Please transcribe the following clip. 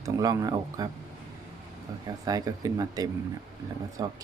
ตรงร่องหน้าอกครับ ก็แคลไซต์ก็ขึ้นมาเต็มนะแล้วก็ซอก